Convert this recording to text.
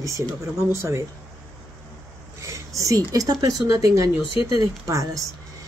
Diciendo, pero vamos a ver. Sí, esta persona te engañó. Siete de espadas.